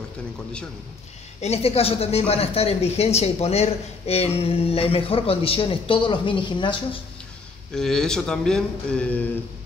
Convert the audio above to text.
Estén en condiciones, ¿no? En este caso también van a estar en vigencia y poner en las mejor condiciones todos los mini gimnasios. Eso también.